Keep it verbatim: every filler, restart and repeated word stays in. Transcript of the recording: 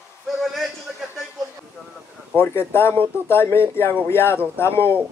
Pero el hecho de que estén con... Porque estamos totalmente agobiados, estamos.